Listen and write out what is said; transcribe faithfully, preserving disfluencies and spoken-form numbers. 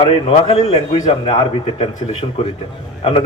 আর এই নোয়াখালীর ল্যাঙ্গুয়েজ আপনি আরবিতে ট্রান্সলেশন করিতেন। আপনাদের।